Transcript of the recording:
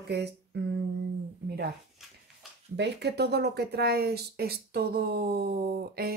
Porque, mirad, veis que todo lo que trae es todo,